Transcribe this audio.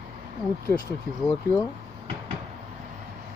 Ούτε στο κιβώτιο.